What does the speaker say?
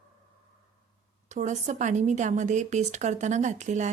थोडंसं पाणी मी त्यामध्ये पेस्ट करताना घातलेलं आहे.